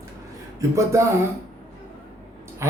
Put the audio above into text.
இப்போ தான்.